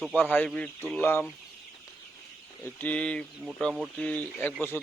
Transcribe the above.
Super hybrid তুললাম। এটি মোটামুটি এক বছর।